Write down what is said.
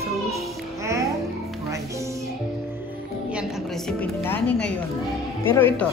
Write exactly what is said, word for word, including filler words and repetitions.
Sauce and rice. Yan ang recipe ni Nani ngayon. Pero ito,